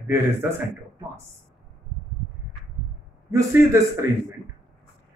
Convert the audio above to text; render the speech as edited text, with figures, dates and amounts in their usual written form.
Where is the center of mass? You see this arrangement.